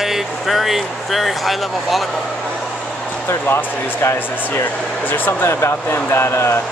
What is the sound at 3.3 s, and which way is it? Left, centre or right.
Speech, left.